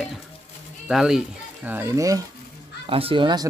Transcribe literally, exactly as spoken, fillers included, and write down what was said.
Tali. Nah, ini hasilnya.